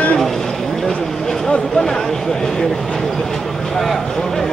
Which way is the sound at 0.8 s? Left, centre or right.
Centre.